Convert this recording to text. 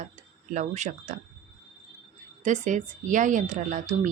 लावू शकता. तसेच या यंत्राला तुम्ही.